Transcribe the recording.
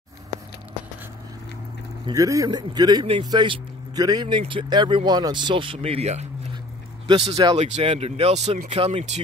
Good evening, good evening, good evening to everyone on social media. This is Alexander Nelson coming to